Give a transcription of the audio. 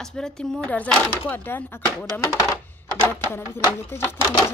As biratti immoo daarzana tokko addaan akka qoodaman biratti kana bitinaan jettee jirti.